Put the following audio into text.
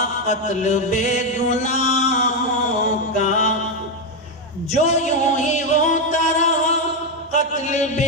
कत्ल बेगुनाहों का, जो यूं ही होता रहा कत्ल।